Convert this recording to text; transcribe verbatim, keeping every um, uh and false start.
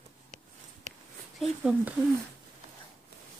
Say boom boom.